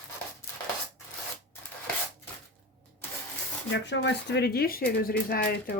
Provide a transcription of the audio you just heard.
Якщо у вас твердіший, розрізаєте.